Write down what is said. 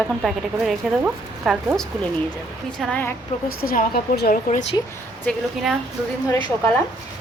এখন প্যাকেটে করে রেখে দেবো, কালকেও স্কুলে নিয়ে যাবে। বিছানায় এক প্রকোষ্ঠ জামা কাপড় জড়ো করেছি, যেগুলো কিনা দুদিন ধরে শোকালাম।